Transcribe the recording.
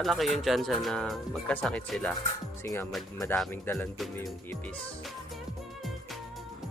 Malaki yung chance na magkasakit sila kasi nga madaming dalang dumi yung ipis.